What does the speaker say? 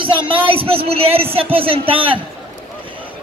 A mais para as mulheres se aposentar.